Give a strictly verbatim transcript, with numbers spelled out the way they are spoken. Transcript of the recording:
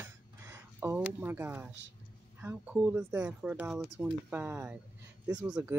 Oh my gosh. How cool is that for a dollar twenty-five? This was a good